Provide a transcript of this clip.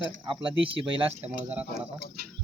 आपला देशी बैल असल्यामुळे जरा थोडासा.